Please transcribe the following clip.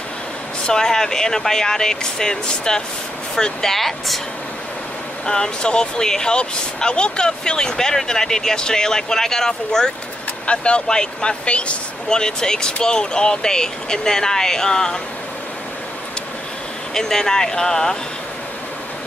So I have antibiotics and stuff for that. So hopefully it helps. I woke up feeling better than I did yesterday. Like when I got off of work, I felt like my face wanted to explode all day. And then I